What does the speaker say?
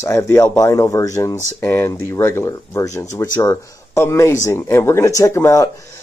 I have the albino versions and the regular versions, which are amazing. And we're going to check them out.